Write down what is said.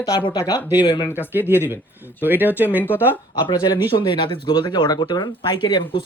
তারপর টাকা ডেলিভারি ম্যানের কাছকে দিয়ে দিবেন। তো এটা হচ্ছে মেন কথা। আপনারা চাইলে নিঃসন্দেহে নাদিমস গ্লোবাল থেকে অর্ডার করতে পারেন পাইকারি এবং।